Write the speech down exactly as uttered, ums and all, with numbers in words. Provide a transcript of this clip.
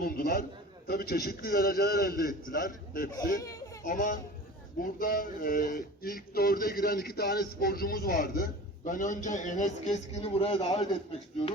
Bulundular. Tabii çeşitli dereceler elde ettiler hepsi. Ama burada e, ilk dörde giren iki tane sporcumuz vardı. Ben önce Enes Keskin'i buraya davet etmek istiyorum.